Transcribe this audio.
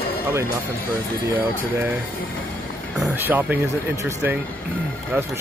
Probably nothing for a video today. Shopping isn't interesting, that's for